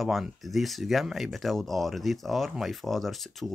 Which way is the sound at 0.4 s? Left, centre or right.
Centre.